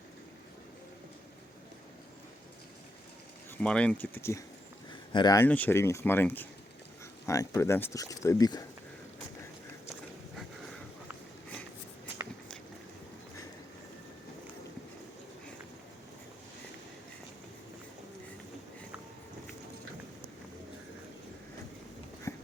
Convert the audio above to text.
Хмаринки такі. Реально чарівні хмаринки. А, як пройдемось трошки в той бік.